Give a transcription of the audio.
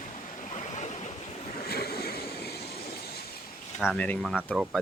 Marami ring mga tropa.